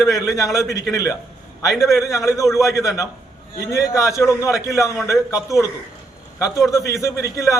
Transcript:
പേരിൽ ഞങ്ങളത് പിരിക്കണില്ല. അതിന്റെ പേരിൽ ഞങ്ങളിത് ഒഴിവാക്കി തന്നെ. ഇനി കാശുകളൊന്നും അടക്കില്ല എന്നുകൊണ്ട് കത്ത് കൊടുത്തു. കത്ത് കൊടുത്ത് ഫീസ് പിരിക്കില്ല.